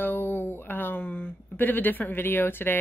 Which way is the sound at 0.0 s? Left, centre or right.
Left.